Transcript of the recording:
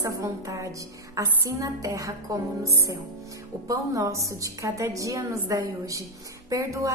Vontade, assim na terra como no céu. O pão nosso de cada dia nos dai hoje. Perdoai.